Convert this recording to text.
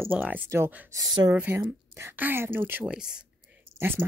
Will I still serve him? I have no choice. That's my